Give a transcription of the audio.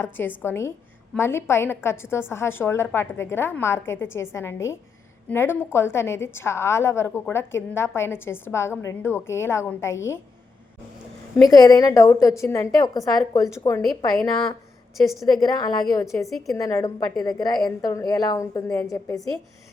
Mark చేసుకొని మళ్ళీ పైన ఖర్చుతో సహా షోల్డర్ పార్ట్ దగ్గర మార్క్ అయితే చేశానండి. నడుము కొలత అనేది చాలా వరకు కూడా కింద పైన చెస్ట్ భాగం రెండు ఒకేలాగా ఉంటాయి. మీకు ఏదైనా డౌట్ వచ్చిందంటే ఒక్కసారి కొలుచుకోండి. పైన చెస్ట్ దగ్గర అలాగే వచ్చేసి కింద నడుము పట్టి దగ్గర ఎంత ఎలా ఉంటుంది అని చెప్పేసి.